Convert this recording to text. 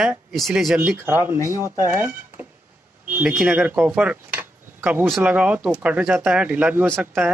इसलिए जल्दी ख़राब नहीं होता है। लेकिन अगर कॉपर का बूस लगा हो तो कट जाता है, ढीला भी हो सकता है।